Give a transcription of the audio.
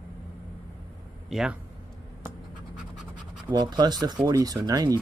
Yeah. Well, plus the 40, so 90